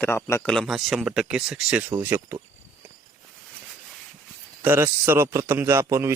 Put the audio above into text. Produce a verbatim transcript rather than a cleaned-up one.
तर आपला कलम हा शंभर टक्के सक्सेस होऊ शकतो. तर सर्वप्रथम जर आपण.